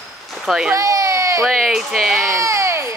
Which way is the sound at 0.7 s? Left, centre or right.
Right.